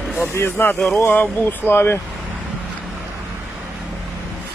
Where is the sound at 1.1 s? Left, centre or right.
Left.